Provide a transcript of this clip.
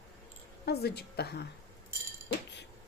Azıcık daha tut.